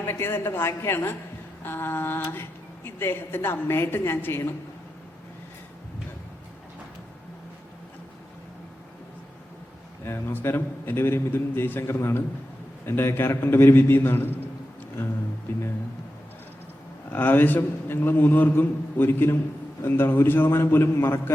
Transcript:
പറ്റിയത് എന്റെ ഭാഗ്യമാണ്. ഇദ്ദേഹത്തിന്റെ അമ്മയായിട്ട് ഞാൻ ചെയ്യണം. നമസ്കാരം, എന്റെ പേര് മിഥുൻ ജയശങ്കർ എന്നാണ്. എന്റെ ക്യാരക്ടറിന്റെ പേര് ബിബി എന്നാണ്. പിന്നെ ആവേശം ഞങ്ങൾ മൂന്നുപേർക്കും ഒരിക്കലും എന്താണ് 1% പോലും മറക്കാൻ.